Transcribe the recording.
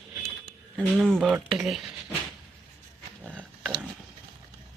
എന്നും ബോട്ടിൽ.